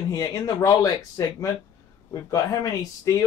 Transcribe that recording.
Here in the Rolex segment, we've got how many steel?